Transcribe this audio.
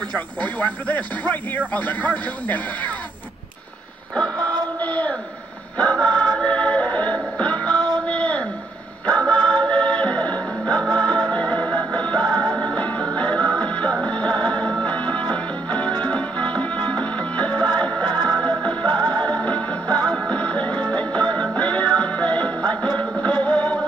Chunk for you after this, right here on the Cartoon Network. Come on in, come on in, come on in, come on in, come on in, everybody needs a little sunshine. Sit right down, everybody needs a song to sing. Enjoy the real thing. I Coca-Cola.